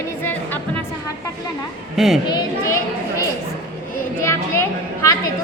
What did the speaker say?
आणि जर आपण असा हात टाकला ना, हे जे आपले हात आहेत.